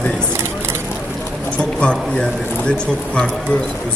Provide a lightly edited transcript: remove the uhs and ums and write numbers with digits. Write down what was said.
Çok farklı yerlerinde, çok farklı.